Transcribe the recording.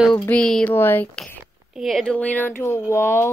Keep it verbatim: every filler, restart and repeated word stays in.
be like, he had to lean onto a wall.